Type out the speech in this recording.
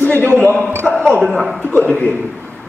Isteri di rumah tak mau dengar, cukup degil.